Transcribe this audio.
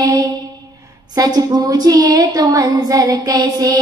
सच पूछिए तो मंजर कैसे।